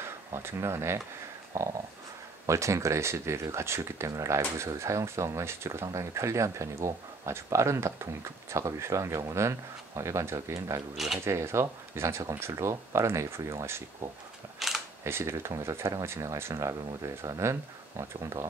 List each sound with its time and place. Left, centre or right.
0.0 s speech: right
14.6 s camera: centre
15.0 s speech: right